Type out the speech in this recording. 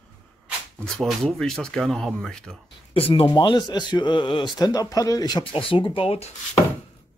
Und zwar so, wie ich das gerne haben möchte. Ist ein normales Stand-Up-Paddle. Ich habe es auch so gebaut.